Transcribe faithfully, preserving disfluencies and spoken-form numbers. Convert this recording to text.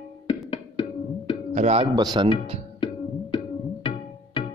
राग बसंत।